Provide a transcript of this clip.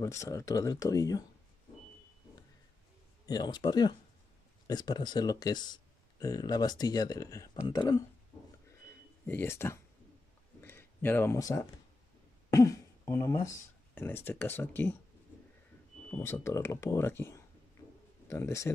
Vueltas a la altura del tobillo y vamos para arriba. Es para hacer lo que es la bastilla del pantalón. Y ahí está. Y ahora vamos a uno más, en este caso aquí. Vamos a atorarlo por aquí, donde se